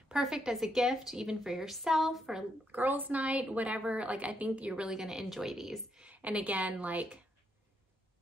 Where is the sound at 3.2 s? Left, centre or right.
Right.